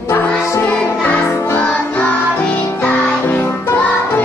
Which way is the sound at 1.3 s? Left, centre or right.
Left.